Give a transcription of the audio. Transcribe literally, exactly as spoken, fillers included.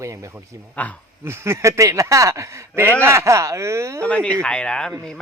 ก็ยังเป็นคนขี้โม้ อ้าว เตะหน้า เตะหน้าเออ ถ้าไม่มีใครนะไม่มี